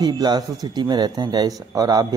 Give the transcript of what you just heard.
Bilaspur city में रहते हैं गाइस और आप भी।